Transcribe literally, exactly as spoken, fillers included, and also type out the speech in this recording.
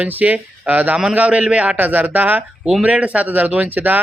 दोनशे, अ, धामणगाव रेल्वे आठ हजार दहा, उमरेड सात हजार दोनशे दहा.